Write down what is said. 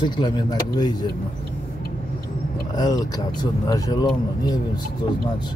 Motocyklem jednak wyjdzie, no. No Elka, co na zielono, nie wiem co to znaczy.